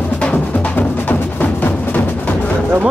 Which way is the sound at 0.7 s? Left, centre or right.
Left.